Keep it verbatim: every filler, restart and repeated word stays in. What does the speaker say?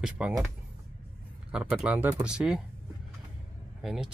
Bagus banget. Karpet lantai bersih. Nah, ini.